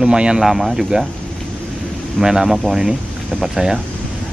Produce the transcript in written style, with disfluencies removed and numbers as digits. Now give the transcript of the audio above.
Lumayan lama juga. Lumayan lama pohon ini tempat saya.